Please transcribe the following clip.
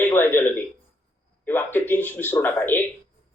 Ideology. हे वाक्य तीन विसरू नका. एक.